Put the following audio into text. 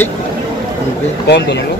कौन दोनों लोग?